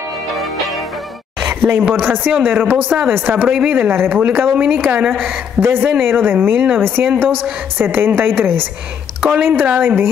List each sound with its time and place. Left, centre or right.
0.4 s music: centre
1.7 s speech: right